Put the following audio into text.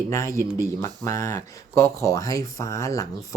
น่ายินดีมากๆ ก็ขอให้ฟ้าหลังฝ